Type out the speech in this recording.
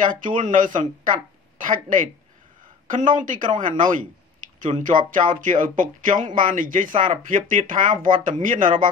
ជួលនៅសង្កាត់ថាច់ដេតក្នុងទីក្រុងហាណូយ។ ជនជាប់ចោទជាឪពុកចុងបាននិយាយសារភាពទៀតថា វត្តមានរបស់